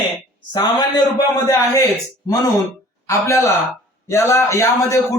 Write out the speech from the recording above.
सामान्य रूपामध्ये आहेच, म्हणून आपल्याला याला यामध्ये.